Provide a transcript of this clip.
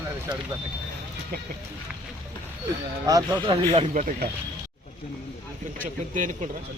6 సంవత్సరాలు ఇల్లు అడుగు పెట్టక. కొంచెం కొద్దిగా.